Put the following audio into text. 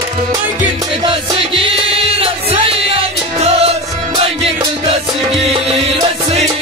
Mangit dasgir Sayyid tos, mangit dasgir.